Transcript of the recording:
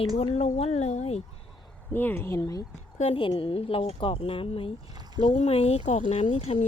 ล้วนๆเลย เนี่ยเห็นไหม เพื่อนเห็นเรากรอกน้ำไหม รู้ไหมกรอกน้ำนี่ทำ